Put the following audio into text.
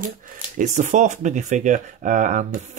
It's the fourth minifigure and the